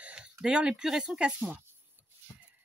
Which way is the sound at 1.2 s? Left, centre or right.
Right.